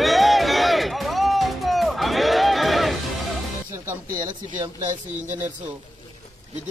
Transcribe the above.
Committee electricity employees engineers.